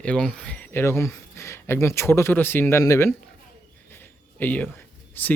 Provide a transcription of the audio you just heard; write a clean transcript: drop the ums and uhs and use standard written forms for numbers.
এবং এরকম একদম ছোটো ছোটো সিন্ডার নেবেন। এই।